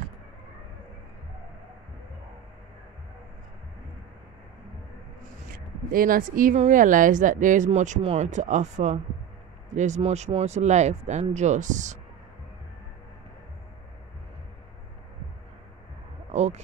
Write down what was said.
They not even realize that there is much more to offer. There's much more to life than just, okay.